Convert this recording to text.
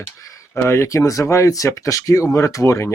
які називаються пташки умиротворення.